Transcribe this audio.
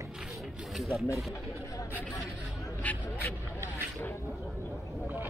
This is American.